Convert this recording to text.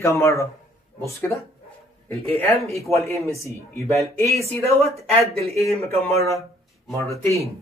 كم مرة؟ بص كده، ال AM equal MC، يبقى ال AC دوت قد ال AM كم مرة؟ مرتين.